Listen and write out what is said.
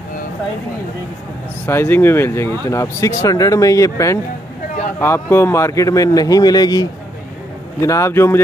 Sizing मिल जाएगी इसके अंदर। साइजिंग भी मिल जाएंगी जनाब। 600 में ये पैंट आपको मार्केट में नहीं मिलेगी जनाब। जो मुझे।